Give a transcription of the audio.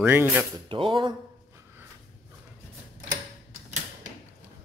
Ring at the door.